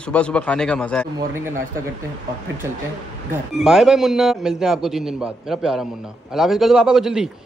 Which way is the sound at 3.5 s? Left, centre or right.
Centre.